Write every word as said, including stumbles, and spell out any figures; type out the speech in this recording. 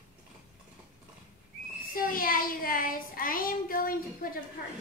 So yeah, you guys, I am going to put a part